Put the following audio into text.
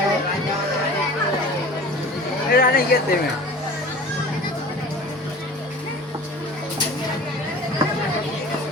Era ni kete me.